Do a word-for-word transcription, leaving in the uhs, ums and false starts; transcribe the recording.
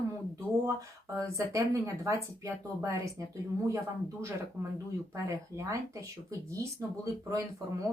До затемнення двадцять п'ятого березня. Тому я вам дуже рекомендую, перегляньте, щоб ви дійсно були проінформовані.